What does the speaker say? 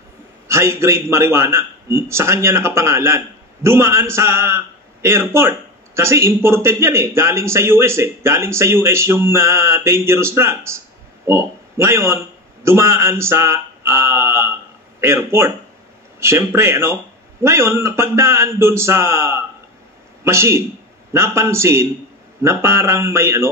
High-grade marijuana. Sa kanya nakapangalan. Dumaan sa airport. Kasi imported yan eh. Galing sa US eh. Galing sa US yung dangerous drugs. O, ngayon, dumaan sa airport. Siyempre, ano? Ngayon, pagdaan dun sa machine, napansin na parang may ano,